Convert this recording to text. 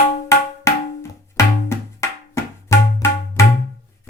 (no speech)